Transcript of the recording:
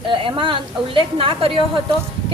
એમાં ઉલ્લેખ ના કર્યો હતો.